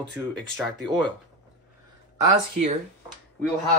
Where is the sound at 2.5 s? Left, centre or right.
Centre.